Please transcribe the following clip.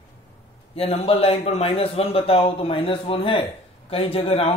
या number line पर -1 बताओ तो -1 है, कहीं जगह राउंड।